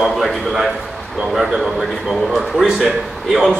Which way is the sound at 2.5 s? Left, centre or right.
Centre.